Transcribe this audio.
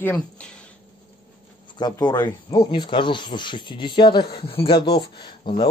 В которой, ну, не скажу, что с 60-х годов, но